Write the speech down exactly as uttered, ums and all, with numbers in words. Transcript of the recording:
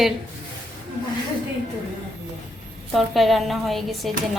তরকারি রান্না হয়ে গেছে যে।